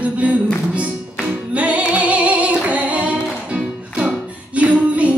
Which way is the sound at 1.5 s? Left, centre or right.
Right.